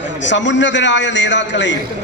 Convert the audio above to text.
സമുന്നതരായ നേതാക്കളെയും.